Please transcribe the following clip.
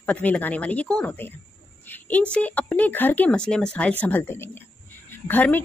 फतवे लगाने वाले, ये कौन होते हैं? इनसे अपने घर के मसले मसाइल संभलते नहीं हैं। घर में।